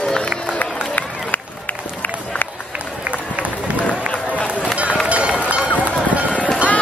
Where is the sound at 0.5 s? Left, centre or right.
Left.